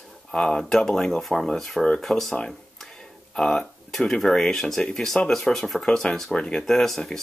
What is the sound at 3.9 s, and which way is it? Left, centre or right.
Speech, centre.